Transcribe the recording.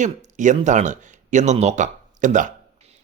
എന്താണ് എന്ന് നോക്കാം. എന്താ?